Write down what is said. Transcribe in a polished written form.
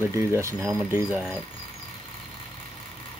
To do this and how I'm going to do that.